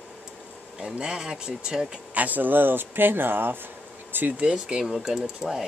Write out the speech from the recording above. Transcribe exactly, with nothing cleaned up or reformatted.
And that actually took as a little spin-off to this game we're gonna play.